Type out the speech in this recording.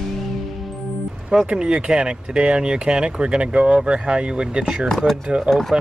Welcome to YOUCANIC. Today on YOUCANIC, we're going to go over how you would get your hood to open.